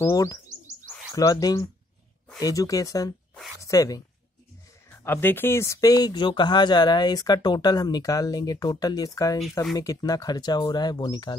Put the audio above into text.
Food, clothing, education, saving. अब देखिए इस पे जो कहा जा रहा है इसका टोटल हम निकाल लेंगे। टोटल इसका इन सब में कितना खर्चा हो रहा है वो निकाल।